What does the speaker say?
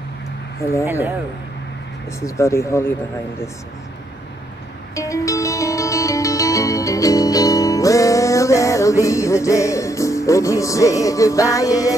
Hello. Hello. This is Buddy Holly behind us. Well, that'll be the day when you say goodbye.